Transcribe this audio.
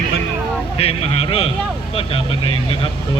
มันเพลงมหาฤกษ์ก็จะบรรเลงนะครับโดย